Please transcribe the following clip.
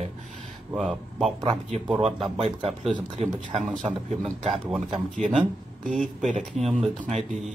បោកប្រាស់ប្រជាពលរដ្ឋដើម្បីបង្កើតភ្លើងសង្គ្រាមប្រឆាំងនឹងសន្តិភាពនិងការអភិវឌ្ឍនៅកម្ពុជាហ្នឹងគឺពេលដែលខ្ញុំនៅថ្ងៃទី